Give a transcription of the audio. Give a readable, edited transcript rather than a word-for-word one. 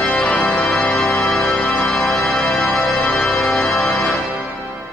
(no speech)